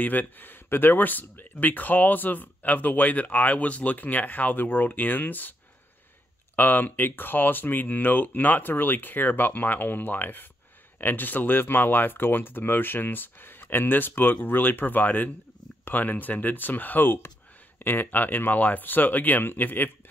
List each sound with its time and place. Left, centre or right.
0.0 s speech: left
6.5 s speech: left